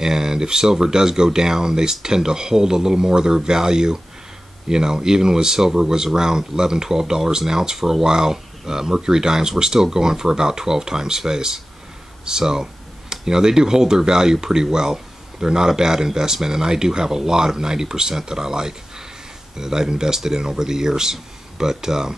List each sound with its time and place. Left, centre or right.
0.0 s speech: centre